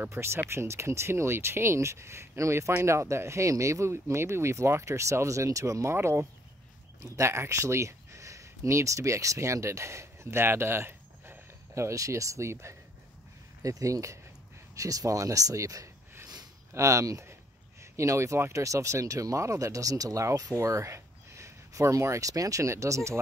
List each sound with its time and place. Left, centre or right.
0.1 s speech: right
5.9 s speech: right
11.7 s speech: right
13.6 s speech: right
17.9 s speech: right
20.2 s speech: right